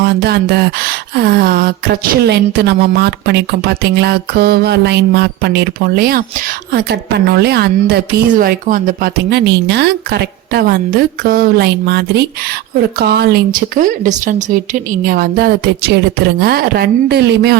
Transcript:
வந்து அந்த க்ரட்ச் லென்த்து நம்ம மார்க் பண்ணியிருக்கோம் பார்த்தீங்களா, கர்வாக லைன் மார்க் பண்ணியிருப்போம் இல்லையா, கட் பண்ணோம் இல்லையா, அந்த பீஸ் வரைக்கும் வந்து பார்த்திங்கன்னா நீங்கள் கரெக்டாக வந்து கர்வ் லைன் மாதிரி ஒரு 1/4 இன்ச்சுக்கு டிஸ்டன்ஸ் விட்டு நீங்கள் வந்து அதை தைச்சி எடுத்துருங்க. ரெண்டுலேயுமே.